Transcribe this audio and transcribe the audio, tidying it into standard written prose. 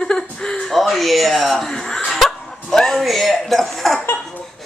Oh yeah. Oh yeah.